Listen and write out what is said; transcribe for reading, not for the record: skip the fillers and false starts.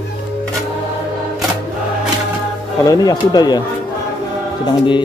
Kalau ini yang sudah ya, sedang di.